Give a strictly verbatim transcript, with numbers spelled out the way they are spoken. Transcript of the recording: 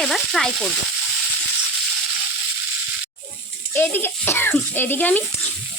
এবার ফ্রাই করব। এদিকে এদিকে আমি।